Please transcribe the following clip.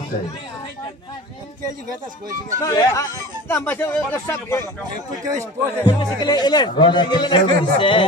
Porque ele inventa as coisas. Não, mas eu sabia. Porque o esposo, eu pensei que ele era.